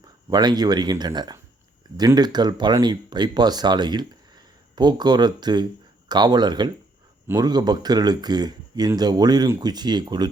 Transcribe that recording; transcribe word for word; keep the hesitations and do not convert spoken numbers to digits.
வழங்கி வருகின்றனர். திண்டுக்கல் பழனி பைபாஸ் சாலையில் போக்குவரத்து காவலர்கள் முருக பக்தர்களுக்கு இந்த ஒளிரும் குச்சியை கொடுத்து.